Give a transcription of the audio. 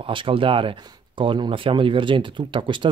A scaldare con una fiamma divergente tutta questa